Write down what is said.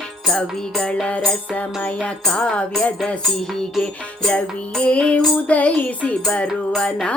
ಕವಿಗಳ ರಸಮಯ ಕಾವ್ಯದ ಸಿಹಿಗೆ ರವಿಯೇ ಉದಯಿಸಿ ಬರುವನ.